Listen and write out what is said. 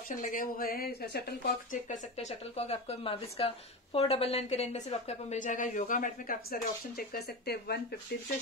Option लगे हुए हैं। Shuttle Kock check कर सकते हैं। शटल कॉक आपको माविस का 499 के रेंज में सिर्फ आपको यहाँ पर मिल जाएगा। योगा मैट में काफी सारे ऑप्शन चेक कर सकते हैं। 150 से।